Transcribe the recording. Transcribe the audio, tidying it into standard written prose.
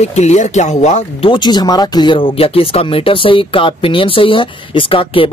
Clear क्या हुआ, दो चीज हमारा क्लियर हो गया कि इसका मीटर सही, का पिनियन सही है, इसका केबल।